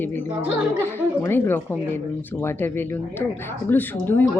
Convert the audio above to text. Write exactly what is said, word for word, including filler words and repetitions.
বেলুনগুলো অনেক রকম balloon, water balloon তো এগুলো শুধুই।